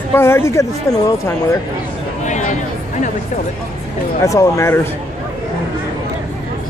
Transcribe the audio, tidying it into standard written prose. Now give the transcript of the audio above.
But I did get to spend a little time with her. I know, but still, that's all that matters.